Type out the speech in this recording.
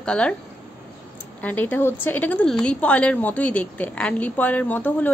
Colour. And এটা হচ্ছে, এটা কিন্তু লিপ অয়েলের মতোই দেখতে, অ্যান্ড লিপ অয়েলের মতো হলেও।